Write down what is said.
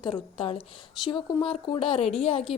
ತರುತ್ತಾಳೆ. ಶಿವಕುಮಾರ್ ಕೂಡ ರೆಡಿಯಾಗಿ.